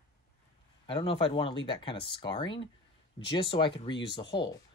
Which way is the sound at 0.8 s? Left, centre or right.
Left.